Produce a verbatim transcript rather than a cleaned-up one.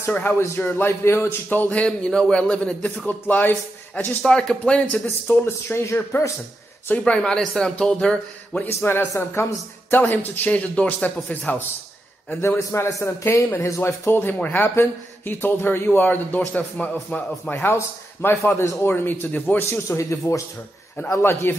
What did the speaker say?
Her, how is your livelihood? She told him, you know, we are living a difficult life. And she started complaining to this total stranger person. So Ibrahim alayhi salam told her, when Ismail alayhi salam comes, tell him to change the doorstep of his house. And then when Ismail alayhi salam came and his wife told him what happened, he told her, you are the doorstep of my, of my, of my house. My father has ordered me to divorce you, so he divorced her. And Allah gave